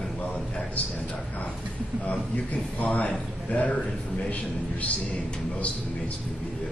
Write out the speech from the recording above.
And well in Pakistan.com. You can find better information than you're seeing in most of the mainstream media.